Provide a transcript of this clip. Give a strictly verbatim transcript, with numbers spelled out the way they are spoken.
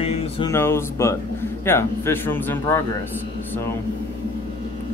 Who knows? But yeah, fish room's in progress. So.